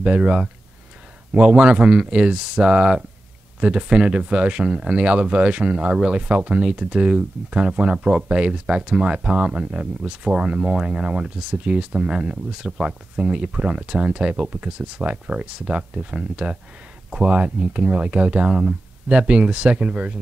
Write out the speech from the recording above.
Bedrock. Well, one of them is the definitive version, and the other version I really felt the need to do kind of when I brought babes back to my apartment. It was 4 in the morning, and I wanted to seduce them, and it was sort of like the thing that you put on the turntable because it's like very seductive and quiet, and you can really go down on them. That being the second version.